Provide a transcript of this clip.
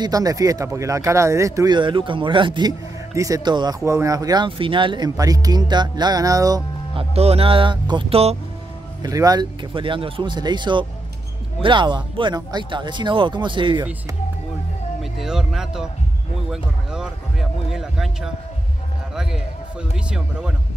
Están de fiesta porque la cara de destruido de Lucas Morgatti dice todo. Ha jugado una gran final en París Quinta, la ha ganado a todo nada, costó. El rival, que fue Leandro Zum, se le hizo brava. Bueno, ahí está, decinos vos, ¿cómo se vivió? Difícil, un metedor nato, muy buen corredor, corría muy bien la cancha. La verdad que fue durísimo, pero bueno.